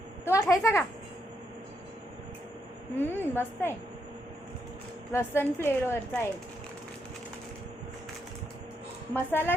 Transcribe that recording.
तुम्हाला खायचा का? मस्त आहे. लसण फ्लेवरचा आहे मसाला.